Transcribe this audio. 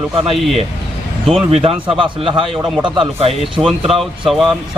तालुका नाही आहे, दोन विधानसभा असलेला हा एवढा मोठा तालुका आहे. यशवंतराव चव्हाण.